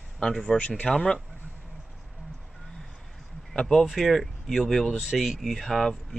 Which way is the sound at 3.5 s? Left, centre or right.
Centre.